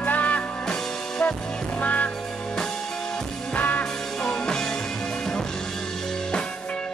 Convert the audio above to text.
'Cause he's mine, oh mine.